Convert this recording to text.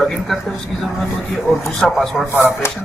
Login करते हैं उसकी ज़रूरत होती है और दूसरा password for operation.